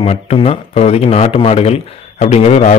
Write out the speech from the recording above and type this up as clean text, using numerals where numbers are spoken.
மட்டும்தான் இப்போதைக்கு நாட்டு மாடுகள் அப்படிங்கிறது ஒரு.